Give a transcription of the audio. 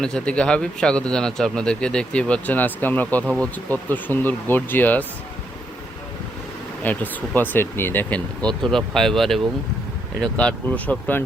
থেকে হাবিব স্বাগত জানাচ্ছি আপনাদেরকে। দেখতেই পাচ্ছেন আজকে আমরা কথা বলছি কত সুন্দর গর্জিয়াস একটা সোফা সেট নিয়ে। দেখেন কতটা ফাইবার এবং এটা কাঠগুলো সব।